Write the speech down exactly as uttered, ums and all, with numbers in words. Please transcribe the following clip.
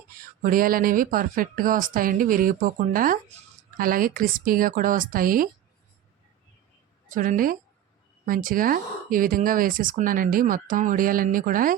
వడియాలు అనేవి పర్ఫెక్ట్గా వస్తాయండి, విరిగిపోకుండా, అలాగే క్రిస్పీగా కూడా వస్తాయి. చూడండి, మంచిగా ఈ విధంగా వేసేసుకున్నానండి మొత్తం వడియాలన్నీ కూడా.